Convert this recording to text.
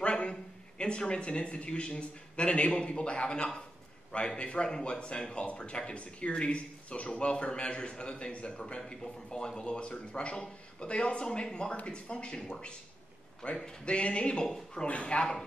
Threaten instruments and institutions that enable people to have enough, right? They threaten what Sen calls protective securities, social welfare measures, other things that prevent people from falling below a certain threshold, but they also make markets function worse, right? They enable crony capitalism.